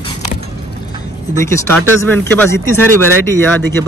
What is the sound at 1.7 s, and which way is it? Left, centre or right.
Speech, right.